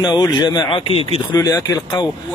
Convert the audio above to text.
انه الجماعة كيدخلوا لها كيلقاو.